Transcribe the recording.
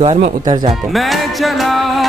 में उतर जाते हैं। मैं चला।